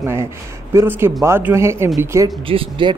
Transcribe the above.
है। फिर उसके बाद जो है MDCAT जिस डेट।